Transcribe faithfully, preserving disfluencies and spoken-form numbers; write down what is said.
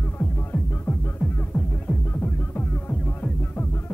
(no speech)